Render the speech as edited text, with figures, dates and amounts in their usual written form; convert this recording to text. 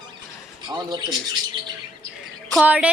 ಕೋಡೆ.